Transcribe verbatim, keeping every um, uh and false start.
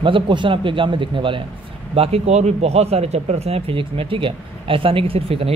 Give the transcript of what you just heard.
मतलब क्वेश्चन आपके एग्जाम में दिखने वाले हैं। बाकी को और भी बहुत सारे चैप्टर्स हैं फिजिक्स में, ठीक है, ऐसा नहीं कि सिर्फ इतना ही।